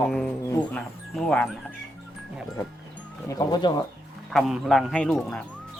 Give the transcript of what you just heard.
ลูกนะครับ เมื่อวานนะครับ นี่ครับ นี่เขาก็จะทำรังให้ลูกนะครับ